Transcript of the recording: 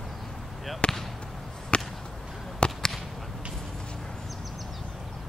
Yep.